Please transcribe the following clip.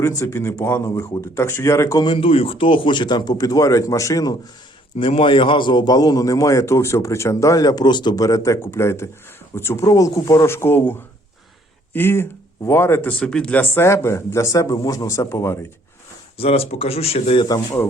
Принципі, непогано виходить. Так що я рекомендую, хто хоче там попідварювати машину, немає газового балону, немає того всього причандалля, просто берете, купляєте оцю проволоку порошкову і варите собі для себе можна все поварити. Зараз покажу ще, де я там.